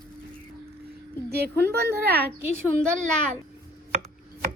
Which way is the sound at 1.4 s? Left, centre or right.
Right.